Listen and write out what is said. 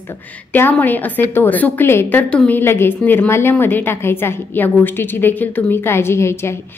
त्यामुळे असे तोरण सुकले तर तुम्ही लगेच निर्माल्यामध्ये टाकायचं आहे. या गोष्टीची देखील तुम्ही काळजी घ्यायची आहे.